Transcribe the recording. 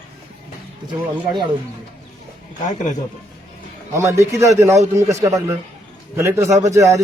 त्याच्यामुळे आम्ही गाडी अडवली. काय करायचं आता? आम्हाला लेखी द्या, ते नाव तुम्ही कसं काय टाकलं? कलेक्टर साहेबाचे आदेश.